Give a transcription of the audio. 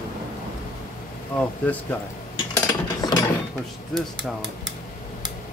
Oh, this guy. So I push this down.